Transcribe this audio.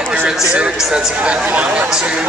There at 6, that's event 1 and 2.